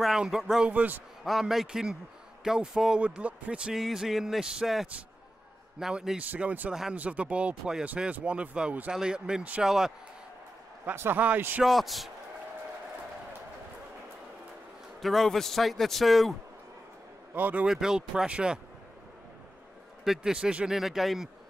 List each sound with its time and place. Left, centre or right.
0.0 s speech: centre
0.7 s speech: right
1.2 s a man's voice: centre
6.3 s speech: right
6.7 s speech: centre
7.0 s speech: centre
10.9 s speech: right
11.6 s a man's voice: centre
15.0 s a man's voice: centre
17.3 s a man's voice: right
17.6 s speech: centre
20.1 s a man's voice: centre